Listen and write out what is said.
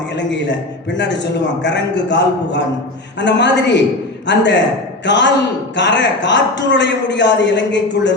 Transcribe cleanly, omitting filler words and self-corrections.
இலங்கையில். பின்னாடி சொல்லுவான் கரங்கு கால் புகான்னு. அந்த மாதிரி அந்த கால் காற்று நுழைய முடியாத இலங்கைக்குள்.